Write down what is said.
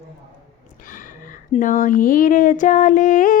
નહીં રે ચાલે.